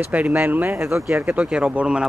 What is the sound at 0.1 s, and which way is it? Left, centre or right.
Speech, right.